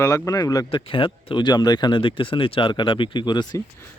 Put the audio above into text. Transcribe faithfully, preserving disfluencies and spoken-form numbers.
লাগবে না, এগুলো একটা ক্ষেত। ওই যে আমরা এখানে দেখতেছেন এই চার কাটা বিক্রি করেছি।